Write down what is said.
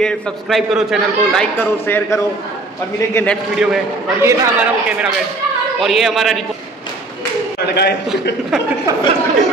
Subscribe करो channel को, like करो, शेयर करो और मिलेंगे नेक्स्ट वीडियो में। और ये था हमारा वो कैमरामैन और ये हमारा रिपोर्ट लड़का है।